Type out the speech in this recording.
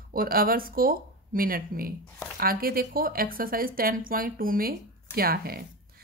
और आवर्स को मिनट में। आगे देखो एक्सरसाइज 10.2 में क्या है।